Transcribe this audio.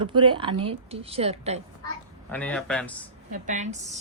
भरपूर आहे आणि टी शर्ट आहे. आणि ह्या पॅन्ट्स. ह्या पॅन्ट्स.